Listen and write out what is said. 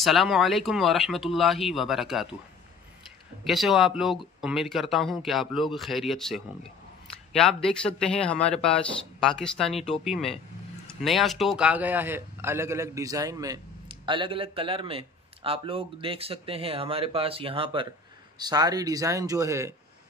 अस्सलामुअलैकुम वरहमतुल्लाहि वबरकातुहू। कैसे हो आप लोग? उम्मीद करता हूँ कि आप लोग खैरियत से होंगे। ये आप देख सकते हैं हमारे पास पाकिस्तानी टोपी में नया स्टॉक आ गया है, अलग अलग डिज़ाइन में, अलग अलग कलर में। आप लोग देख सकते हैं हमारे पास यहाँ पर सारी डिज़ाइन जो है।